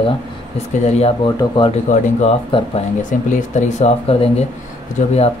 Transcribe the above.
इसके ज़रिए आप auto call recording को ऑफ़ कर पाएंगे। सिंपली इस तरीके से ऑफ़ कर देंगे तो जो भी आप।